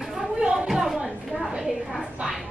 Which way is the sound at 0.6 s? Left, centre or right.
Centre.